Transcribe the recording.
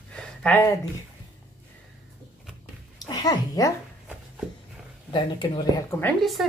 عادي. ها هي، أنا كنوريها لكم عملي.